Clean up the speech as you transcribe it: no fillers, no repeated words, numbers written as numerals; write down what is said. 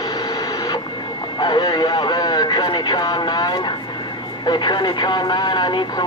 I hear you out there, Trinitron 9. Hey, Trinitron 9, I need some